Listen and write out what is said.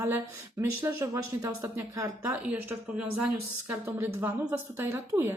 Ale myślę, że właśnie ta ostatnia karta i jeszcze w powiązaniu z kartą Rydwanu Was tutaj ratuje.